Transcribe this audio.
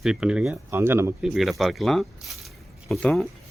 Subscribe பண்ணிடுங்க. வாங்க நமக்கு வீடை பார்க்கலாம். மொத்தம்